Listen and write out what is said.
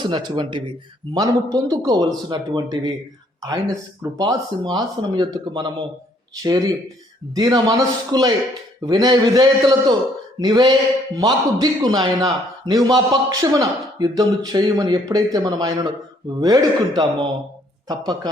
మనము పొందుకోవలసినటువంటివి ఆయన కృపా సింహాసనం యొద్దకు మనము చేరి దీన మనస్కులై వినయ విధేయతలతో నీవే మాకు దిక్కు నాయన, నీవు మా పక్షమున యుద్ధము చేయమని ఎప్పుడైతే మనం ఆయనను వేడుకుంటామో తప్పక.